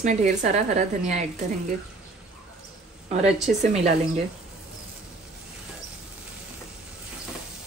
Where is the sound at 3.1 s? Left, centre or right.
Right.